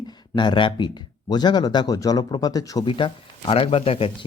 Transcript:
না র্যাপিড। বোঝা গেল? দেখো জলপ্রপাতের ছবিটা আর একবার দেখাচ্ছি।